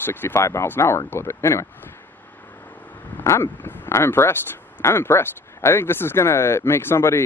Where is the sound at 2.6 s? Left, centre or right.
Centre.